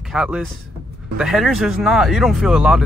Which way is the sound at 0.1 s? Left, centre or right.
Centre.